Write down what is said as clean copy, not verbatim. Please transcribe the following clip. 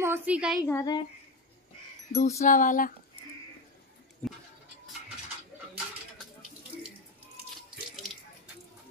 मौसी का ही घर है, दूसरा वाला।